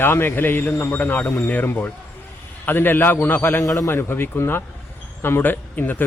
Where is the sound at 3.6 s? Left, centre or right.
Left.